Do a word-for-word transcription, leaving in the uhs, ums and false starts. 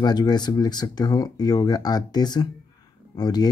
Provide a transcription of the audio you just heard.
बाजू का ऐसे भी लिख सकते हो, ये हो गया आतिश और ये।